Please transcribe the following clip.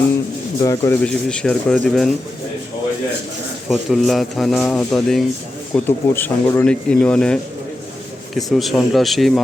দয়া করে বেশি বেশি শেয়ার করে দিবেন। ফতুল্লা থানা আওতাধীন কুতুবপুর সাংগঠনিক ইউনিয়নে কিছু সন্ত্রাসী।